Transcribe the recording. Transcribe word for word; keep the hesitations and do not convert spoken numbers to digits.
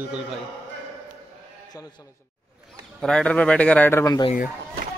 बिल्कुल भाई, चलो चलो चलो। राइडर पे बैठ के राइडर बन रही है।